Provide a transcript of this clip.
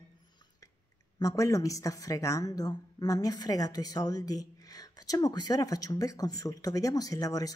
Ma quello mi sta fregando? Ma mi ha fregato i soldi? Facciamo così, ora faccio un bel consulto, vediamo se lavoro i soldi.